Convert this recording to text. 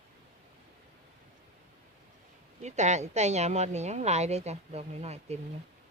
อยู่แต่หญ้ามอดนี่ยังหลายเลยจ้ะดอกน้อยๆเต็มอยู่